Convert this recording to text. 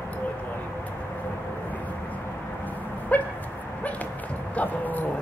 Boy, Johnny. Good boy.